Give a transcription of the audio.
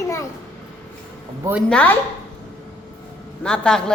নাই। বোন নাই? না থাকলে।